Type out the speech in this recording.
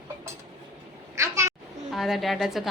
आता डॅडाचं.